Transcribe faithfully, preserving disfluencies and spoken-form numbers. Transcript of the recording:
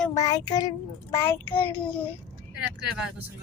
Vehicle vehicle. রাত করে গোসল।